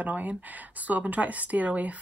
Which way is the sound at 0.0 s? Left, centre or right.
Right.